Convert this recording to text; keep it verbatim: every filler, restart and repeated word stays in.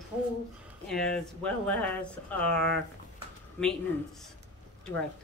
Pools, as well as our maintenance director.